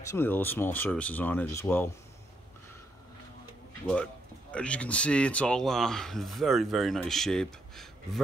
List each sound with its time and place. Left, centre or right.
0.0 s speech: centre
3.8 s speech: centre